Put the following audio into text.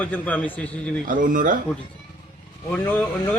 পর্যন্ত আমি সিসিটিভি আর অন্যরা? ফুটেজ অন্য অন্য।